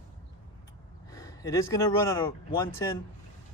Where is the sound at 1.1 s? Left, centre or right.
Centre.